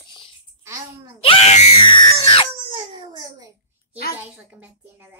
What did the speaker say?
Hey guys, welcome back to another.